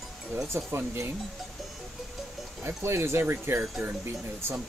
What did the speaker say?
So that's a fun game. I've played as every character and beaten it at some